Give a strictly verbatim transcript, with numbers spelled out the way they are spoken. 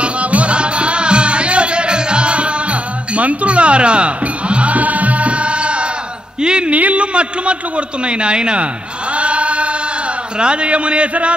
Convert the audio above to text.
మంత్రులారా, ఈ నీళ్లు మట్లు మట్లు కొడుతున్నాయి నాయన. రాజయమునేశ్వర.